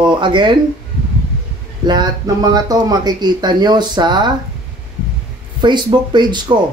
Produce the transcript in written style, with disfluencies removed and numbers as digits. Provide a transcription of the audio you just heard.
Again, lahat ng mga to makikita nyo sa Facebook page ko.